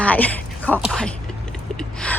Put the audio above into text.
ขออภัย